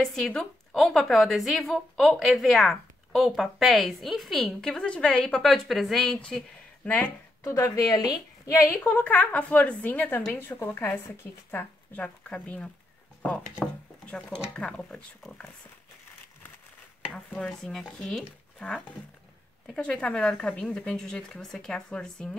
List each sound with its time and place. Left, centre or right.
0.0 s a woman's voice: centre
6.8 s speech: left
7.4 s a woman's voice: left
8.7 s a woman's voice: left
11.5 s a woman's voice: left
17.4 s speech: centre